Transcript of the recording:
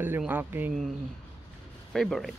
Yung aking favorite.